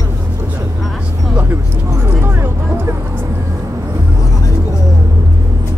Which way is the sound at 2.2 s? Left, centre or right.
Right.